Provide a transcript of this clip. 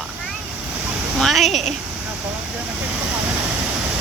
ไม่ เอาของเราเดินมาแค่นี้ก็พอแล้วนะ